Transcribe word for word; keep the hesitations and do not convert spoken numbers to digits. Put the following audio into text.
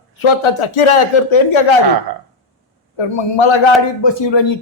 स्वतःचा किराया करतोय ना गाडी. हा हा तर मग मला गाडीत बसवलं आणि.